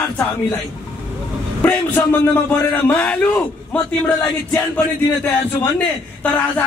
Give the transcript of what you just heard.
छ हामीलाई। प्रेम सम्बन्धमा परेर मायालु म तिम्रो लागि ज्यान पनि दिन तयार छु भन्ने, तर आज।